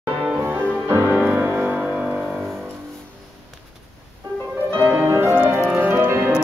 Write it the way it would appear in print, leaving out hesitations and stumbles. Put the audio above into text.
(no speech)